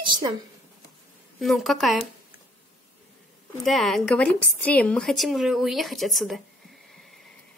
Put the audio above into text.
Отлично. Ну, какая? Да, говори быстрее, мы хотим уже уехать отсюда.